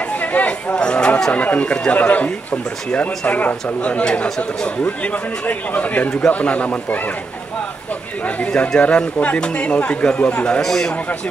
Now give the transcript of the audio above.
Melaksanakan kerja bakti pembersihan saluran-saluran drainase tersebut dan juga penanaman pohon. Nah, di jajaran Kodim 0312.